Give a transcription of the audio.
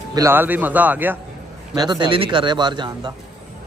बिलाल भी मज़ा आ गया, मैं तो दिल ही नहीं कर रहा बाहर जान दा।